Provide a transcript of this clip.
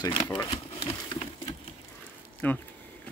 For it. Come on.